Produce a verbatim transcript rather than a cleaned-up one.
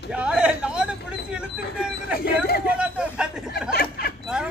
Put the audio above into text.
யாரே நாடு பிடிச்சி இழுத்துக்கிட்டே இருக்கிற எருமை மாடாட்டம் உட்கார்ந்திருக்கிறான்.